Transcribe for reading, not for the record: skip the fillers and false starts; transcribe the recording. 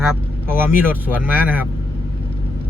ครับ เพราะว่ามีรถสวนมานะครับ